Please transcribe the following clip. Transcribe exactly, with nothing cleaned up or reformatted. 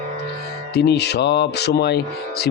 তিনি সব সময়।